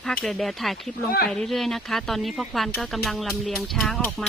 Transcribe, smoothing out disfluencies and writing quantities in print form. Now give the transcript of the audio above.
พักเดี๋ยวถ่ายคลิปลงไปเรื่อยๆนะคะ ตอนนี้พ่อควานก็กำลังลำเลียงช้างออกมา